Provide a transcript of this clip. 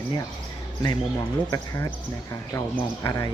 เนี่ย ในมุมมองโลกทัศน์นะคะเรามองอะไร